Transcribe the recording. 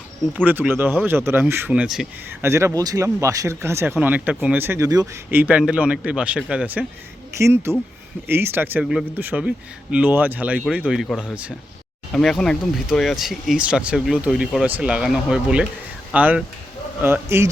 উপরে তুলে দেওয়া হবে, যতটা আমি শুনেছি। আর যেটা বলছিলাম, বাঁশের কাজ এখন অনেকটা কমেছে, যদিও এই প্যান্ডেলে অনেকটাই বাঁশের কাজ আছে, কিন্তু এই স্ট্রাকচারগুলো কিন্তু সবই লোহা ঝালাই করেই তৈরি করা হয়েছে। আমি এখন একদম ভিতরে আছি। এই স্ট্রাকচারগুলো তৈরি করা হয়েছে, লাগানো হয় বলে। আর এই